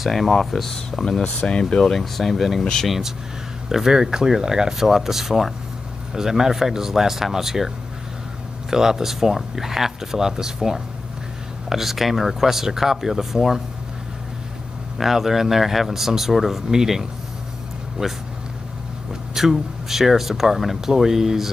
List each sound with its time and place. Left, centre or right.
0.1 s speech: centre
1.2 s speech: left; by 2.6 s centre
2.6 s speech: centre
3.6 s speech: centre
15.0 s speech: centre
19.3 s speech: centre